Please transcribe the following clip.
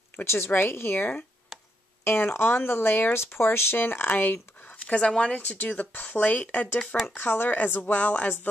which is right here. And on the layers portion, because I wanted to do the plate a different color as well as the